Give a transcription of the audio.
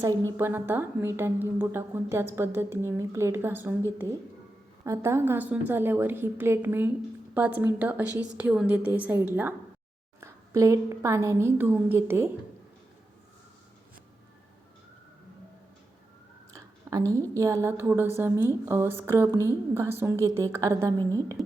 साईडनी पण आता मीठ आणि लिंबू टाकून त्याच पद्धतीने मी प्लेट घासून घेते. आता घासून झाल्यावर ही प्लेट मी 5 मिनटं अशीच ठेवून देते साईडला. प्लेट पाण्याने धुवून घेते आणि याला थोडंसं मी स्क्रबनी घासून घेते एक अर्धा मिनिट.